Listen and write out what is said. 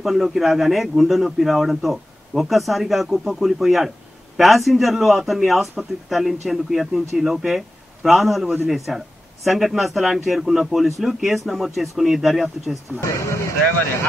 సమీపంలోకి రాగానే గుండె నొప్పి రావడంతో ఒక్కసారిగా కుప్పకూలిపోయాడు. ప్యాసింజర్లు అతన్ని ఆసుపత్రికి తరలించేందుకు యత్నించి లోపే ప్రాణాలు వదిలేశాడు. సంఘటనా స్థలానికి చేరుకున్న పోలీసులు కేసు నమోదు చేసుకుని దర్యాప్తు చేస్తున్నారు.